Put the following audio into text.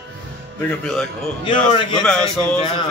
They're gonna be like, oh, You don't want to get taken down.